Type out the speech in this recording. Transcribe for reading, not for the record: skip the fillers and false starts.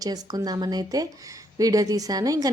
చేసుకుందామని అయితే వీడియో తీశాను. ఇంకా.